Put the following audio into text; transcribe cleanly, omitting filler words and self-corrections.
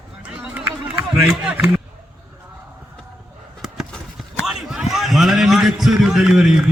Strike. വളരെ മികച്ചൊരു delivery.